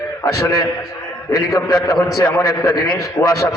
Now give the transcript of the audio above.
আসলে হেলিকপ্টারটা হচ্ছে এমন একটা জিনিস, কুয়াশা।